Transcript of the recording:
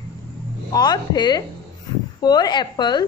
और फिर 4 एप्पल।